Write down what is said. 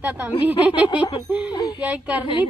También. Y hay carnita.